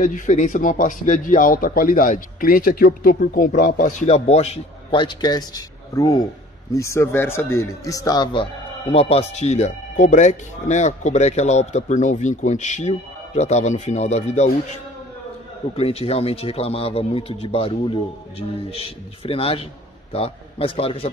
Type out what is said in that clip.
A diferença de uma pastilha de alta qualidade. O cliente aqui optou por comprar uma pastilha Bosch QuietCast pro Nissan Versa dele. Estava uma pastilha Cobreq, né? A Cobreq ela opta por não vir com anti-chio, já estava no final da vida útil. O cliente realmente reclamava muito de barulho de frenagem, tá? Mas claro que essa